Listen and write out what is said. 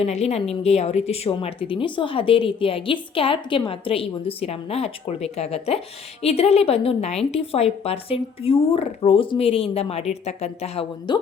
ನಲ್ಲಿ ನಾನು ನಿಮಗೆ ಯಾವ ರೀತಿ ಶೋ ಮಾಡ್ತಿದ್ದೀನಿ, ಸೊ ಅದೇ ರೀತಿಯಾಗಿ ಸ್ಕ್ಯಾಲ್ಪ್ಗೆ ಮಾತ್ರ ಈ ಒಂದು ಸಿರಮ್ನ ಹಚ್ಕೊಳ್ಬೇಕಾಗತ್ತೆ. ಇದರಲ್ಲಿ ಬಂದು 95% ಪ್ಯೂರ್ ರೋಸ್ಮೇರಿಯಿಂದ ಮಾಡಿರ್ತಕ್ಕಂತಹ ಒಂದು.